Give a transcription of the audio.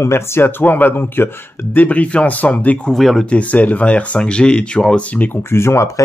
Merci à toi. On va donc débriefer ensemble, découvrir le TCL 20R 5G et tu auras aussi mes conclusions après.